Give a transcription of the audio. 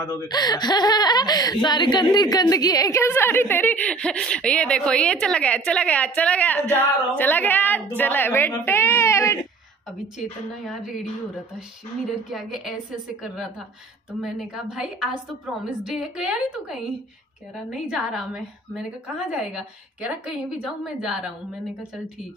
सारी गंदी गंदगी है क्या सारी तेरी? ये देखो, ये चला गया, चला गया, चला गया, चला गया, चला बेटे, बेटे। अभी चेतन ना यहाँ रेडी हो रहा था, मिरर के आगे ऐसे ऐसे कर रहा था। तो मैंने कहा भाई आज तो प्रॉमिस डे है, गया नहीं तू कहीं? कह रहा नहीं जा रहा मैं। मैंने कहा कहाँ जाएगा? कह रहा कहीं भी जाऊँ मैं जा रहा हूँ। मैंने कहा चल ठीक।